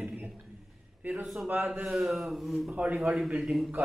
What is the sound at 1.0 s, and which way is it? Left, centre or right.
Speech, right.